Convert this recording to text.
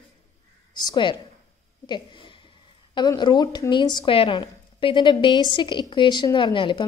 square. Okay, അപ്പം root mean square ആണ്. അപ്പോൾ ഇതിന്റെ ബേസിക് ഇക്വേഷൻ എന്ന് പറഞ്ഞാൽ ഇപ്പം